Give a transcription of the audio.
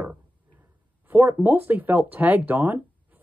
For it mostly felt tagged on.